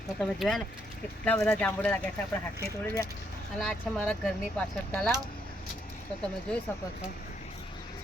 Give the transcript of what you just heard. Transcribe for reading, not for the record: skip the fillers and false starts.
તો તમે જોયા ને કેટલા બધા જાંબુડા લાગ્યા છે, આપણે હાથે તોડી દે. અને આ છે મારા ઘરની પાછળ તલાવ, તો તમે જોઈ શકો છો.